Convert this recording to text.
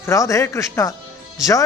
Radhe Krishna. Jai.